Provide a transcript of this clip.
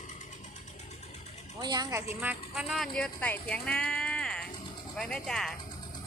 หมูหยองกะสิมักมานอนอยู่ใต้เถียงนา เบิ่งเด้อจ้า